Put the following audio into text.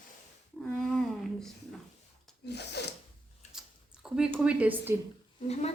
বিসমিল্লাহ। খুবই খুবই টেস্টি।